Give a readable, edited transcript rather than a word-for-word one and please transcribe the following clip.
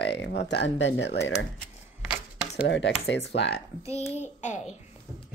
We'll have to unbend it later so that our deck stays flat. D A.